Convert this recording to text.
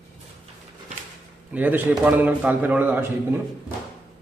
ഏത് ഷേപ്പാണ് നിങ്ങൾക്ക് താല്പര്യമുള്ളത് ആ ഷേപ്പിന്.